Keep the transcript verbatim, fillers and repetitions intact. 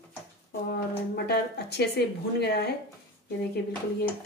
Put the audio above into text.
और मटर अच्छे से भुन गया है। ये देखिए बिल्कुल ये।